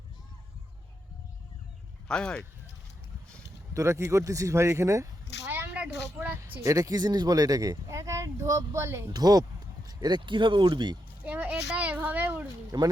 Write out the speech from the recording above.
High high, তোরা কি করতেছিস ভাই এখানে? ভাই আমরা ঢোপ উড়াচ্ছি। এটা কি জিনিস বলে এটাকে? এটা ঢোপ বলে। ঢোপ। এটা কিভাবে উড়বি? এটা এভাবে উড়বি। মানে।